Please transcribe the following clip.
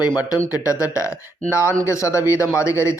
மட்டும் கிட்டத்தட்ட 4% அதிகரித்து.